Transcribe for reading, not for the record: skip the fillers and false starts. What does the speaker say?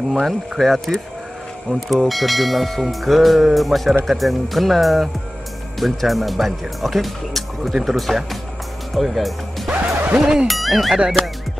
Seniman kreatif untuk terjun langsung ke masyarakat yang kena bencana banjir. Oke, ikutin terus ya. Oke guys, ini ada.